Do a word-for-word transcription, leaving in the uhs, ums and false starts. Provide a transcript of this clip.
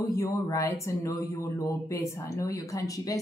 Your rights and know your law better, know your country better.